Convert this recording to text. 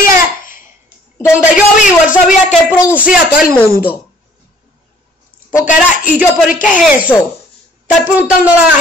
Donde yo vivo, él sabía que producía todo el mundo. Porque era, y yo, pero ¿y qué es eso? Está preguntando a la